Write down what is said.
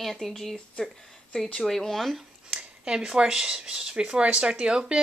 Anthony G3281. And before I start the open,